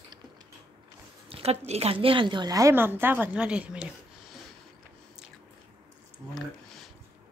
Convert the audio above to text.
कति खाँदै खान्थ्यो होला है माम त भन्नु आँटेको थिएँ मैले।